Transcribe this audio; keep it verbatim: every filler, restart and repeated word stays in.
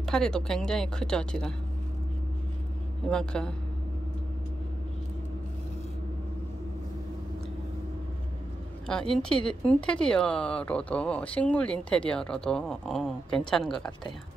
파리도 굉장히 크죠, 지금. 이만큼. 아, 인티, 인테리어로도, 식물 인테리어로도 어, 괜찮은 것 같아요.